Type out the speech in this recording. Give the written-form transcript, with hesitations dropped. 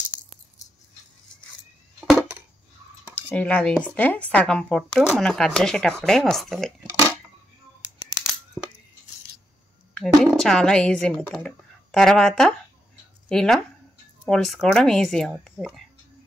ఇలా తీస్తే సగం పొట్టు మనం కట్ చేసేటప్పుడే వస్తుంది. ఇది చాలా ఈజీ మెథడ్. తర్వాత ఇలా ఒలుసుకోవడం ఈజీ అవుతుంది.